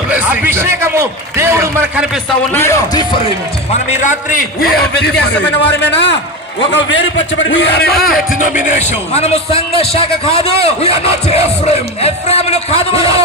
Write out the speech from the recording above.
అభిషేకము దేవుడు మనకు కనిపిస్తా ఉన్నాడు. We are different. మనం ఈ రాత్రి ఒక We are వ్యత్యాసమైన వారమేనా? ఒక వేరుపరచబడిన వారమేనా? We are not a denomination. మనము సంఘ శాఖ కాదు. We are not Ephraim. ఎఫ్రాయిములు కాదు మనము.